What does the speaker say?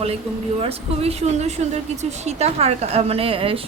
আলাইকুম ভিউয়ার্স, খুবই সুন্দর সুন্দর কিছু সীতাহার মানে।